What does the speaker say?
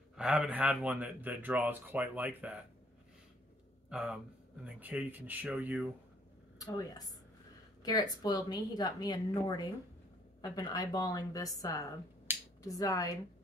I haven't had one that draws quite like that. And then Katie can show you. Oh, yes. Garrett spoiled me. He got me a Nording. I've been eyeballing this design.